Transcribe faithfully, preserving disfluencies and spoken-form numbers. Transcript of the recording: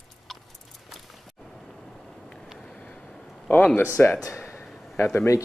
On the set, at the making.